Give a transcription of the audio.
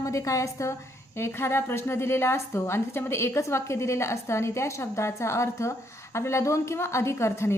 मध्ये काय असतं? एखादा प्रश्न दिलेला असतो आणि त्याच्यामध्ये एकच वाक्य दिलेलं असतं आणि त्या शब्दाचा अर्थ आपल्याला दोन किंवा अधिक अर्थाने.